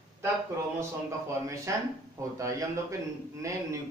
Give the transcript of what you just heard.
तब क्रोमोसोम का फॉर्मेशन होता है। ये हम लोग ने।